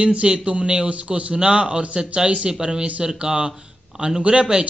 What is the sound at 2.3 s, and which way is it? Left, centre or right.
Speech, centre.